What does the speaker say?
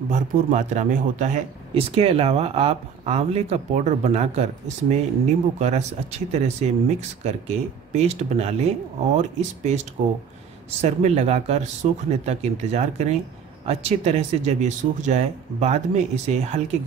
भरपूर मात्रा में होता है। इसके अलावा आप आंवले का पाउडर बनाकर इसमें नींबू का रस अच्छी तरह से मिक्स करके पेस्ट बना लें और इस पेस्ट को सर में लगाकर सूखने तक इंतज़ार करें। अच्छी तरह से जब ये सूख जाए, बाद में इसे हल्के।